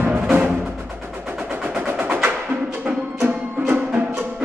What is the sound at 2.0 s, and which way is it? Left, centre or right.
Music, right.